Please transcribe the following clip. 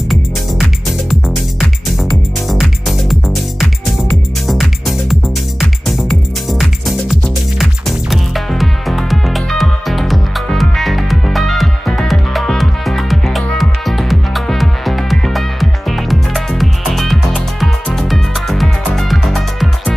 (no speech)